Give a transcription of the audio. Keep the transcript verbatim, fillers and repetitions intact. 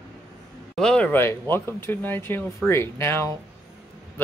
Hello everybody, welcome to nineteen oh three. Now,